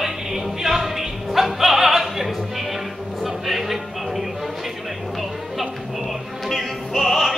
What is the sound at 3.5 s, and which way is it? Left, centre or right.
Music, centre.